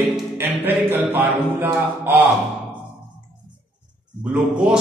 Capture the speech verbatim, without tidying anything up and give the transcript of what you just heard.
Empirical formula of glucose.